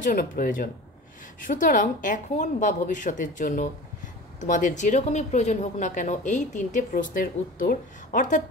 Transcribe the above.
জন্য প্রয়োজন। সুতরাং এখন বা ভবিষ্যতের জন্য তোমাদের যেরকমই প্রয়োজন হোক না কেন, এই তিনটে প্রশ্নের উত্তর, অর্থাৎ।